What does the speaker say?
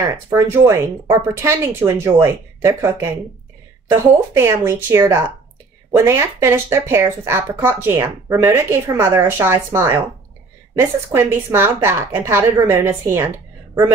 For enjoying, or pretending to enjoy, their cooking. The whole family cheered up. When they had finished their pears with apricot jam, Ramona gave her mother a shy smile. Mrs. Quimby smiled back and patted Ramona's hand.